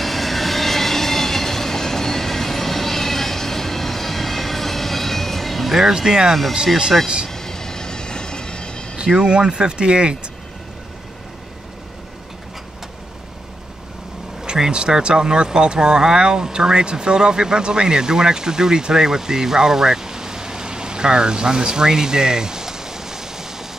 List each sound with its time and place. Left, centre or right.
0.0 s train: centre
5.9 s speech: centre
7.2 s train: centre
8.9 s speech: centre
14.4 s speech: right